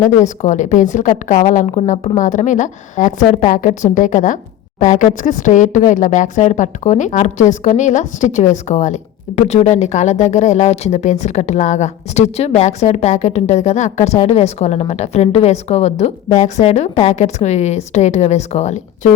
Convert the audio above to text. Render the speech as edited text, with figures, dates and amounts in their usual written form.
అనేది వేసుకోవాలి. Pencil cut కావాలనుకున్నప్పుడు మాత్రమే ఇలా back side packets ఉంటాయి కదా, ప్యాకెట్స్కి స్ట్రైట్గా ఇలా బ్యాక్ సైడ్ పట్టుకొని ఆర్క్ చేసుకొని ఇలా స్టిచ్ వేసుకోవాలి. ఇప్పుడు చూడండి కాళ్ళ దగ్గర ఎలా వచ్చిందో పెన్సిల్ కట్ లాగా. Stitch back side packet ఉంటుంది కదా, అక్కడ సైడ్ వేసుకోవాలన్నమాట. ఫ్రంట్ వేసుకోవద్దు, back side packets స్ట్రైట్గా వేసుకోవాలి.